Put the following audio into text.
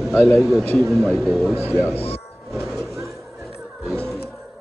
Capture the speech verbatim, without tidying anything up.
I like achieving my goals, yes. Basically.